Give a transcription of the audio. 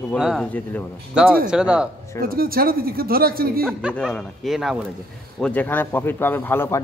বলো, যেতে বলো। দাও, ছেড়ে দাও। ছেড়ে দিচ্ছি, ধরে রাখছে নাকি? যেতে বলো না, কে না বলেছে? ও যেখানে প্রফিট পাবে ভালো।